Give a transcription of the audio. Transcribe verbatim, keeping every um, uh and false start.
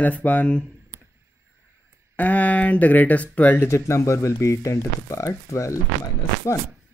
Minus one, and the greatest twelve digit number will be ten to the power twelve minus one.